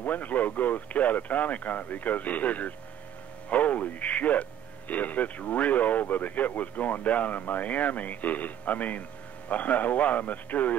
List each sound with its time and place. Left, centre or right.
0.0 s a man's voice: left